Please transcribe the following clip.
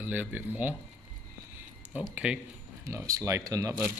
A little bit more. Okay, now it's lightened up a